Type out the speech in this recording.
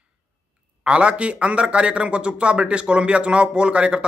हालांकि अंदर कार्यक्रम को चुपचाप ब्रिटिश कोलंबिया चुनाव पोल कार्यकर्ता।